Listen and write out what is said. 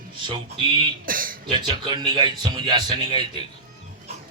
शेवटी त्याच्याकडे निघायचं म्हणजे असं निघायचं का?